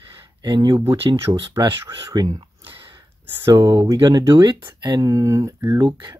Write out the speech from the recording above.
and new boot intro splash screen. So we're gonna do it and look.